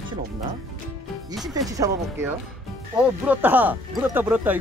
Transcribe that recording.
없나? 20cm 잡아볼게요. 물었다. 물었다, 물었다.